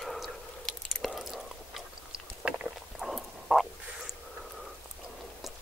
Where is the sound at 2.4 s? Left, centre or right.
Centre.